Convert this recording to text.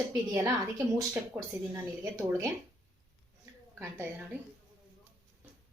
Step ಇದೆಯಲ್ಲ, ಅದಕ್ಕೆ 3 step ಕೊಡ್ಸಿದ್ದೀನಿ ನಾನು ಇಲ್ಲಿಗೆ ತೋಳಿಗೆ. ಕಾಣ್ತಾ ಇದೆ ನೋಡಿ.